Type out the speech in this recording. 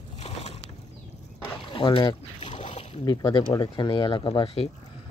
অনেক বিপদে পড়েছেন এই এলাকাবাসী।